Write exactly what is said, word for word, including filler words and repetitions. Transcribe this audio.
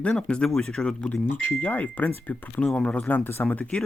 Не здивуюся, якщо тут буде нічия, і в принципі пропоную вам розглянути саме такий.